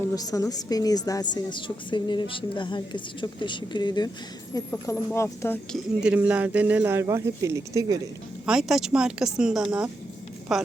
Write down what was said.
Olursanız, beni izlerseniz çok sevinirim. Şimdi herkese çok teşekkür ediyorum. Evet, bakalım bu haftaki indirimlerde neler var, hep birlikte görelim. Aytaç markasından.